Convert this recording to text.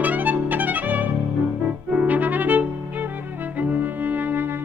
(no speech)